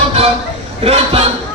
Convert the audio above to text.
Ram.